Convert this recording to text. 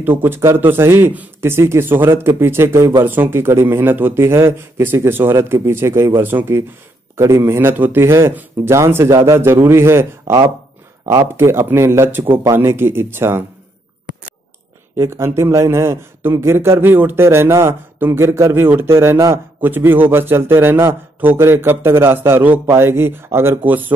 तू कुछ कर तो सही। किसी की शोहरत के पीछे कई वर्षों की कड़ी मेहनत होती है, किसी की शोहरत के पीछे कई वर्षों की कड़ी मेहनत होती है। जान से ज्यादा जरूरी है आपके अपने लक्ष्य को पाने की इच्छा। एक अंतिम लाइन है, तुम गिरकर भी उठते रहना, तुम गिरकर भी उठते रहना, कुछ भी हो बस चलते रहना, ठोकरें कब तक रास्ता रोक पाएगी अगर कोशिशों।